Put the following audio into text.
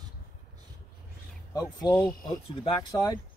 Outflow out through the backside.